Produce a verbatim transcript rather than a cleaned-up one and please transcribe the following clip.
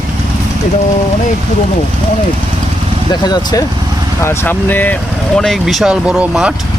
এটাও অনেক পুরনো, অনেক দেখা যাচ্ছে। আর সামনে অনেক বিশাল বড় মাঠ।